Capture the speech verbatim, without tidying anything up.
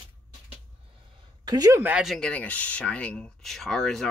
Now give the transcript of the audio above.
Could you imagine getting a Shining Charizard?